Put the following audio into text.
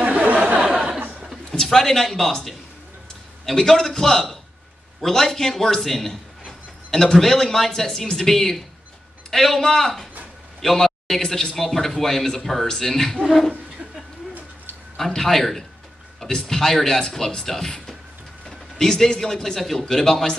It's Friday night in Boston, and we go to the club where life can't worsen, and the prevailing mindset seems to be, hey, yo, ma, yo, my dick is such a small part of who I am as a person. I'm tired of this tired-ass club stuff. These days, the only place I feel good about myself